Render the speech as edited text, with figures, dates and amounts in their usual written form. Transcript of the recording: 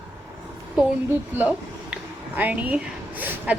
तोंड धुतलं आणि आता.